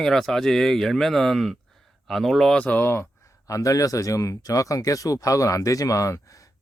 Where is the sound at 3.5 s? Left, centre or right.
Left.